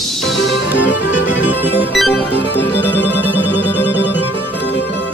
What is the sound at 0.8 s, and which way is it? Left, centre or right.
Music, left.